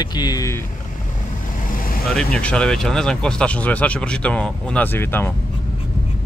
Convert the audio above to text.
Neki ribnjak šta li već, ali ne znam kako se tačno zove, sad će pročitamo u nazivi tamo.